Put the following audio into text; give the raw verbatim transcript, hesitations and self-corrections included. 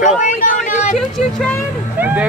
We're going on a choo-choo train. And there.